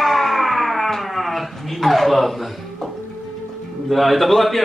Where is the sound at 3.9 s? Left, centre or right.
Centre.